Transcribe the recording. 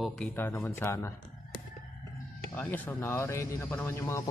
Kita naman sana. Ayos, so naka-ready na pa naman yung mga.